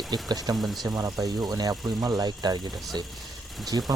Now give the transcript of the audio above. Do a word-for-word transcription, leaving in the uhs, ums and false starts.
એક કસ્ટમ બનશે મારા ભાઈઓ, અને આપણું એમાં લાઇક ટાર્ગેટ હશે. જે પણ.